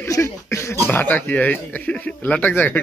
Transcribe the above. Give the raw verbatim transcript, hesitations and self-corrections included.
भाटा किया है, लटक जाएगा।